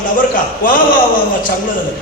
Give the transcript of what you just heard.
बरं का, वा वा वा वा, चांगलं झालं.